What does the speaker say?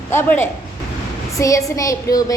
നമ്മുടെ സിഎസിനെയും രൂപ.